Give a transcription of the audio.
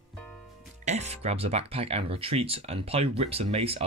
F grabs a backpack and retreats, and Pi rips a mace out